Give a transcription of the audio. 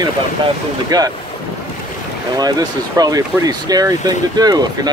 About passing the gut and why this is probably a pretty scary thing to do if you're not.